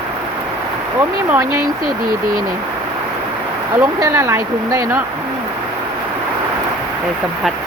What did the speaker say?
โอ้ มีหม้อใหญ่จั่งซี้ดีๆ นี่ เอาลงเทื่อละหลายถุงได้เนาะ ได้สัมผัส